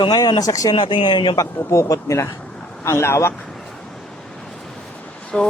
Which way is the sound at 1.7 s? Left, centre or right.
Left.